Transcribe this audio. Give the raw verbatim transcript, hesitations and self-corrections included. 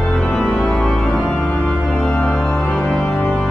(no speech)